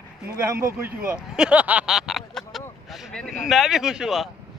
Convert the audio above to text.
मुगैम्बो खुश हुआ। मैं भी खुश हुआ।